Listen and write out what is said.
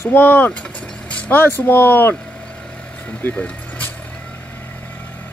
Suman, high Suman, শুনতেই পাইনি।